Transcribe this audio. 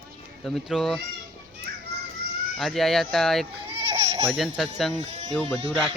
તો મિત્રો, આજે આવ્યા હતા એક ભજન સત્સંગ એવું બધું રાખે.